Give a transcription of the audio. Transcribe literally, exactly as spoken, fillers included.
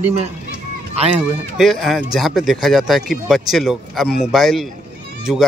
में आए हुए हैं। ये जहाँ पे देखा जाता है कि बच्चे लोग अब मोबाइल जुगा।